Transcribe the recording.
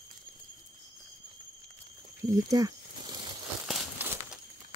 อีกจ้ะ